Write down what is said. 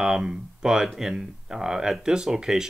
But at this location,